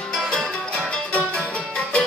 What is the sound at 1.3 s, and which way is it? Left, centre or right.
Music, centre.